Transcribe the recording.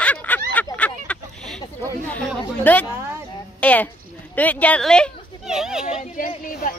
Do it. Yeah. Do it gently. Gently but